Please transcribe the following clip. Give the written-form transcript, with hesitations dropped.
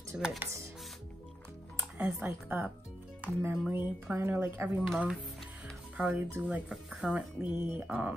To it as like a memory planner, like every month probably do like recurrently.